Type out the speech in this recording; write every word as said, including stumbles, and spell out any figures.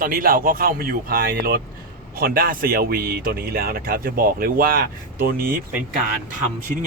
ตอนนี้เราก็เข้ามาอยู่ภายในรถ Honda ซี อาร์ วี ตัวนี้แล้วนะครับ จะบอกเลยว่าตัวนี้เป็นการทำชิ้น